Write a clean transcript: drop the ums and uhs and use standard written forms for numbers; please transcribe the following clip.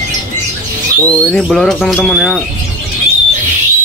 Oh, ini blorok teman-teman ya.